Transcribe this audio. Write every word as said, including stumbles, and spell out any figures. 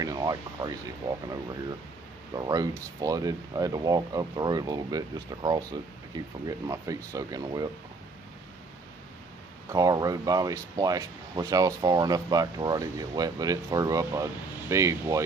Raining like crazy walking over here. The road's flooded. I had to walk up the road a little bit just to cross it to keep from getting my feet soaking wet. Car rode by me, splashed, which I was far enough back to where I didn't get wet, but it threw up a big wave.